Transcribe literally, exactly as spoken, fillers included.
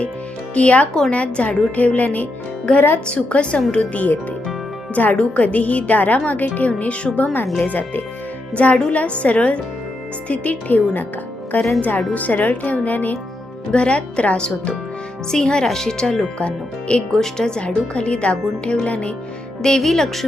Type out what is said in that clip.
की या कोण्यात झाडू ठेवल्याने घरात सुख समृद्धी येते. झाडू कधीही दारामागे ठेवणे शुभ मानले जाते. झाडूला सरळ स्थितीत ठेवू नका, कारण झाडू सरळ ठेवल्याने घरात त्रास होतो. सिंह राशीच्या लोकांनो, एक गोष्ट झाडू खाली दाबून ठेवल्याने देवी लक्ष्मी.